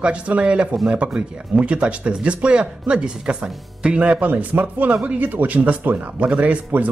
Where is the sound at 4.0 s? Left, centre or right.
Right.